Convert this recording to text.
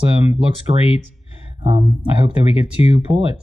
Looks great. I hope that we get to pull it.